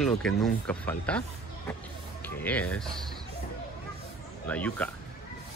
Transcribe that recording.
Lo que nunca falta, que es la yuca.